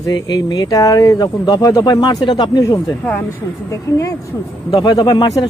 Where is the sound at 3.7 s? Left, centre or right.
Left.